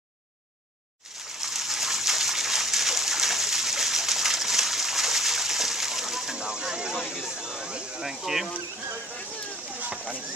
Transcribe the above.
Thank you.